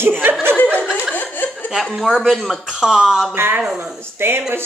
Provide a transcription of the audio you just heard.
Yeah. That morbid, macabre. I don't understand what